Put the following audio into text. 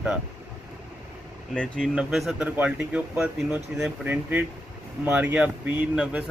ले जी 90-70 क्वालिटी के ऊपर तीनों चीज़ें प्रिंटेड, मारिया बी 90।